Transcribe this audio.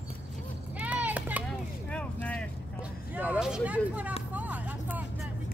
Yay, thank you. That was nasty, Tom. Yeah, No, that was a good. that's what I thought. I thought that we.